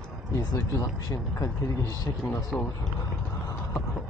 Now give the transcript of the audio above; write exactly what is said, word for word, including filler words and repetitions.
Insta üç yüz altmışın kaliteli gece çekimi nasıl olur?